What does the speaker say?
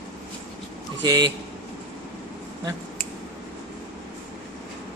Okay.